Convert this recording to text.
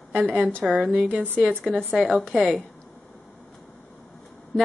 And enter, and then you can see it's going to say OK.